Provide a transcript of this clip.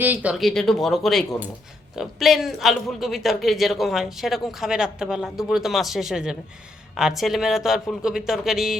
এই তরকারিটা একটু বড় করেই করবো। প্লেন আলু ফুলকপির তরকারি যেরকম হয় সেরকম খাবে রাত্রেবেলা, দুপুরে তো মাছ শেষ হয়ে যাবে। আর ছেলেমেয়েরা তো আর ফুলকপির তরকারি।